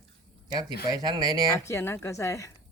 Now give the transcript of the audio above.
จักสิไปทางไหนเนี่ย อาเขียนนะก็ใส่